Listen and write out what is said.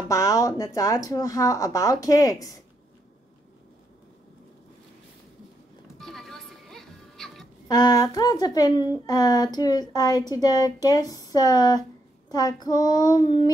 About นะจ๊ะ to how about cakes ก็จะเป็นto I to the guest taco.